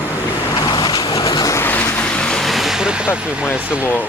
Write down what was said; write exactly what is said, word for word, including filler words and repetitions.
Яку репутацію має село?